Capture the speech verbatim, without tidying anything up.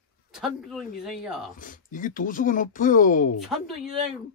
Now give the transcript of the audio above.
삼 도 이상이야. 이게 도수가 높아요. 삼 도 이상.